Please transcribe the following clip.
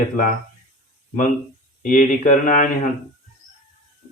घेतला. मग AD कर्ण आणि हा.